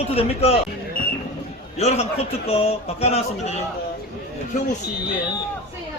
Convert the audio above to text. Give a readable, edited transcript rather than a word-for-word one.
코트 됩니까? 11코트 거 바꿔놨습니다. 형우 씨 유엔.